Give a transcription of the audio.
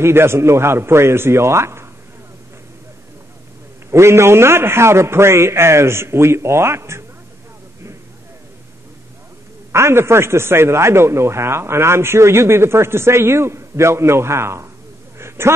He doesn't know how to pray as he ought. We know not how to pray as we ought. I'm the first to say that I don't know how, and I'm sure you'd be the first to say you don't know how.